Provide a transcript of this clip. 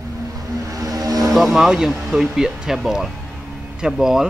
បន្ទាប់មកយើងឃើញពាក្យ table។ Table.